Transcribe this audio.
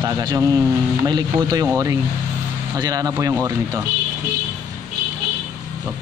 Tagas. Yung may leak po ito yung o-ring. Nasira na po yung o-ring nito. So,